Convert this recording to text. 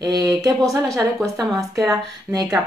che possa lasciare questa maschera nei capelli.